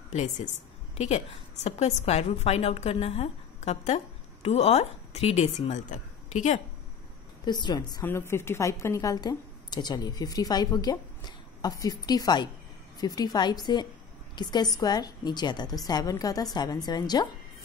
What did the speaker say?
Places. ठीक है, सबका square root find out करना है, कब तक, 2 और 3 डेसिमल तक। ठीक है, तो स्टूडेंट्स हम लोग 55 का निकालते हैं। तो चलिए 55 हो गया। अब 55 से किसका स्क्वायर नीचे आता है, तो 7 का आता है, 7 7 जा।